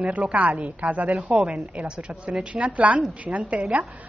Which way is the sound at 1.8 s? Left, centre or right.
Right.